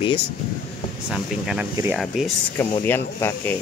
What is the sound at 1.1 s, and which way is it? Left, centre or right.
Speech, centre.